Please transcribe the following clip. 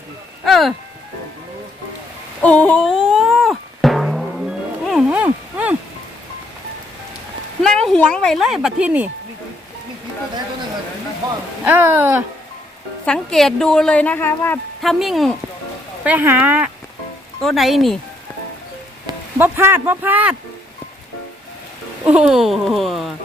เออ โอ้โห นั่งหวงไว้เลยบัดที่นี่ เออ สังเกตดูเลยนะคะ ว่าถ้ามิ่ง ไปหา ตัวไหนนี่ บ่พลาดบ่พลาด โอ้โห